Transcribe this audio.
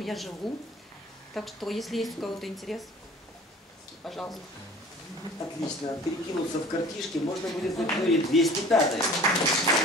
Я живу. Так что, если есть у кого-то интерес, пожалуйста. Отлично. Перекинуться в картишки можно будет в эпюре 205.